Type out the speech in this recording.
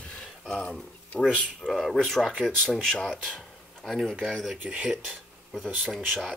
Wrist rocket, slingshot. I knew a guy that could hit with a slingshot.